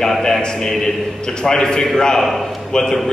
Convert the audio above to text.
Got vaccinated to try to figure out what the